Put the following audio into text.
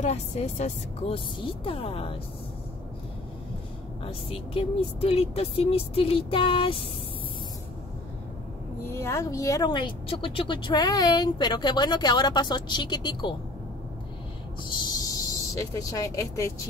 Todas esas cositas. Así que mis tulitos y mis tulitas, ya vieron el Chucu Chucu Train, pero qué bueno que ahora pasó chiquitico. Este.